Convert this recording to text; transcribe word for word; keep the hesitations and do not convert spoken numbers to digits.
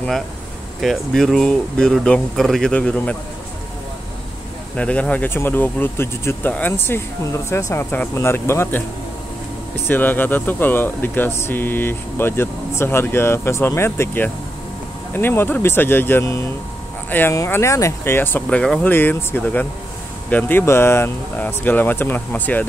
Kayak biru biru dongker gitu, biru matte. Nah, dengan harga cuma dua puluh tujuh jutaan sih menurut saya sangat-sangat menarik banget ya. Istilah kata tuh kalau dikasih budget seharga Vespa Matic ya, ini motor bisa jajan yang aneh-aneh kayak shock breaker Öhlins gitu kan, ganti ban, segala macam lah masih ada.